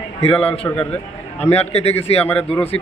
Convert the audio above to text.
হিরালাল সরকারের। আমি আটকাইতে গেছি, আমার দূরসি।